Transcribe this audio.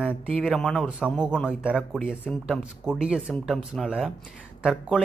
தீவிரமான ஒரு சமூக நோய் தரக்கூடிய சிம்டம்ஸ், கொடிய சிம்டம்ஸ்னால தற்கொலை.